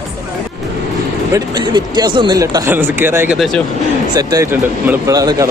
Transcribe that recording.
ഇവിടെ വലിയ വ്യത്യാസമൊന്നുമില്ല കേട്ടോ. നിസ്കാരം ഏകദേശം സെറ്റായിട്ടുണ്ട്. നമ്മളിപ്പോഴാണ്.